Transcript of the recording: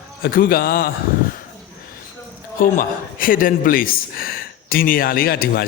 အခုကဟိုမှာ hidden place ဒီနေရာလေးကဒီမှာ။